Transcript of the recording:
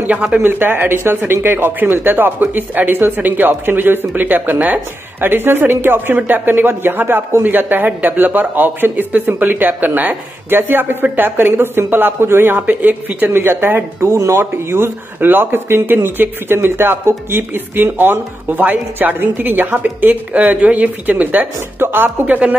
यहाँ पे मिलता है एडिशनल सेटिंग का एक ऑप्शन मिलता है, तो आपको इस एडिशनल सेटिंग के ऑप्शन में जो है सिंपली टैप करना है। एडिशनल सेटिंग के ऑप्शन में टैप करने के बाद यहाँ पे आपको मिल जाता है डेवलपर ऑप्शन, इस पे सिंपली टैप करना है। जैसे ही आप इस पे टैप करेंगे तो सिंपल आपको जो है यहाँ पे एक फीचर मिल जाता है do not use lock screen के नीचे एक फीचर मिलता है आपको keep screen on while charging, ठीक है। यहाँ पे एक जो है ये फीचर मिलता है। तो आपको क्या करना है,